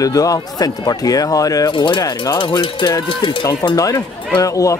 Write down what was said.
Du at Senterpartiet har, og regjeringa holdt distriktene for narr, og at